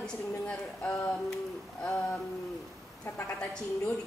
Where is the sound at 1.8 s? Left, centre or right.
Centre.